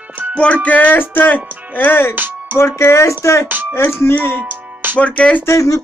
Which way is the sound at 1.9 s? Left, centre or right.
Left.